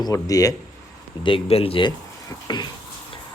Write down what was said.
উপর দিয়ে দেখবেন যে।